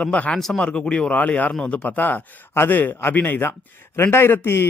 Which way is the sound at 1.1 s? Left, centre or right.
Left.